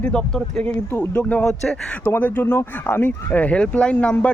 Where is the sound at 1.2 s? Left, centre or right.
Left.